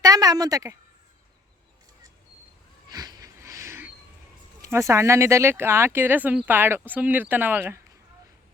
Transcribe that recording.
ತಾಂಬ ಅಮ್ಮಂತಕ್ಕೆ. ಸಣ್ಣನಿದ್ದಾಗಲೇ ಹಾಕಿದ್ರೆ ಸುಮ್ಮನೆ ಪಾಡು, ಸುಮ್ಮನೆ ಇರ್ತಾನೆ ಅವಾಗ.